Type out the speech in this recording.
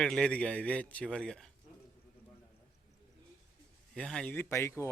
లేదు ఇక, ఇదే చివరిగా. ఇది పైకి.